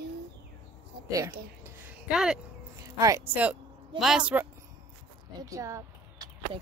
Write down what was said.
There. Got it. All right, so last row. Thank you. Good job.